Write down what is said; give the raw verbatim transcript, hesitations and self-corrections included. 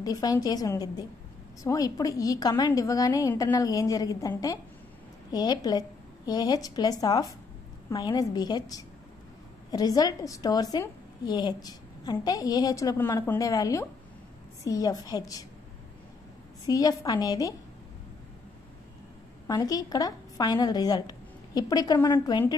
Define చేసి ఉండిద్ది. So ఇప్పుడు ఈ కమాండ్ ఇవ్వగానే ఇంటర్నల్గా ఏం జరిగిద్దంటే A plus A H plus of minus B H result stores in A H. అంటే ఏహెచ్లో ఇప్పుడు మనకు ఉండే వాల్యూ సిఎఫ్హెచ్. సిఎఫ్ అనేది మనకి ఇక్కడ ఫైనల్ రిజల్ట్. ఇప్పుడు ఇక్కడ మనం ట్వంటీ.